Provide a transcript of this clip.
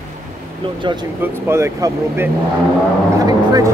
Not judging books by their cover or bit. Having